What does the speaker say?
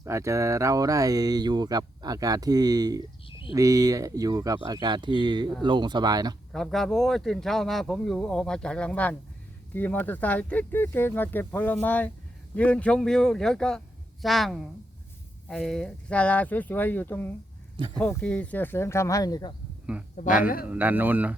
อาจจะเราได้อยู่กับอากาศที่ดีอยู่กับอากาศที่โล่งสบายเนาะ ครับครับโอ้ยตื่นเช้ามาผมอยู่ออกมาจากหลังบ้านขี่มอเตอร์ไซค์ติ๊ดติ๊ดติ๊ดมาเก็บผลไม้ ยืนชมวิว เดี๋ยวก็สร้าง ไอ้ศาลาสวยๆอยู่ตรงโคกที่เสียเสมทำให้นี่ก็ สบาย ด้าน แล้ว ด้านนู้นเนาะ